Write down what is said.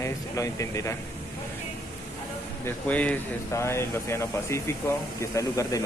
Lo entenderán. Después está el Océano Pacífico, que está el lugar de los